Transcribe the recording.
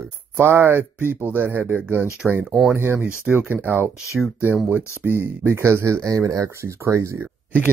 Five people that had their guns trained on him, he still can outshoot them with speed because his aim and accuracy is crazier. He can